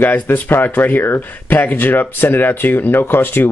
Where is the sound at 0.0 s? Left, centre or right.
Left.